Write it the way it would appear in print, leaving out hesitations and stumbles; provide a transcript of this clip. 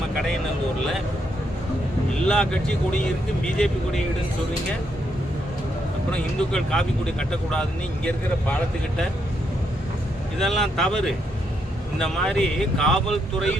கடையநல்லூரில் எல்லா கட்சி கொடியும் இருக்குது, பிஜேபி கொடி எடுன்னு சொல்கிறீங்க. அப்புறம் இந்துக்கள் காவி கொடி கட்டக்கூடாதுன்னு இங்கே இருக்கிற பாலத்துக்கிட்ட, இதெல்லாம் தவறு. இந்த மாதிரி காவல்துறை.